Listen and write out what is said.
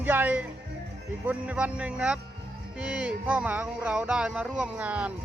ใหญ่ อีกบุญวันหนึ่งนะครับ ที่พ่อหมาของเราได้มาร่วมงาน